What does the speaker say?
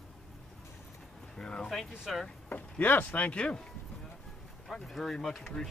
You know. Thank you, sir. Yes, thank you. Very much appreciated.